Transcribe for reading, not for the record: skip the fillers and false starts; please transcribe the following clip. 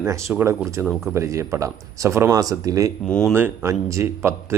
നഹ്സുകളെ കുറിച്ച് നമുക്ക് പരിചയപ്പെടാം. സഫർ മാസത്തിൽ 3, 5, 10,